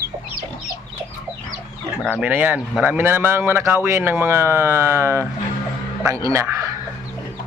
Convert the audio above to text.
Marami na yan. Marami na namang manakawin ng mga tangina.